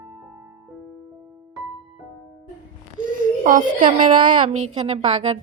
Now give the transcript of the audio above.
Of ক্যামেরায় আমি এখানে বাগার।